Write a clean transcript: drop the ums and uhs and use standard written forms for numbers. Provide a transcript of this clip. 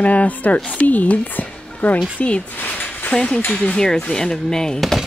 I'm gonna start seeds, growing seeds. Planting season here is the end of May.